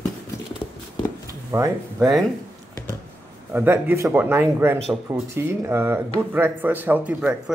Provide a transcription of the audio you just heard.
Right, then that gives about 9 grams of protein. A good breakfast, healthy breakfast.